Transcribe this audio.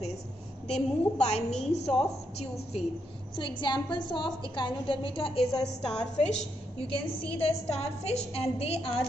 They move by means of tube feet. So examples of Echinodermata is a starfish. You can see the starfish and they are